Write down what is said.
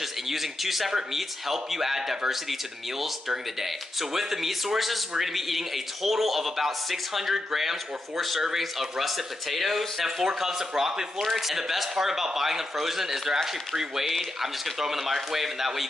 And using two separate meats help you add diversity to the meals during the day. So with the meat sources, we're gonna be eating a total of about 600 grams or 4 servings of russet potatoes and 4 cups of broccoli florets. And the best part about buying them frozen is they're actually pre-weighed. I'm just gonna throw them in the microwave, and that way you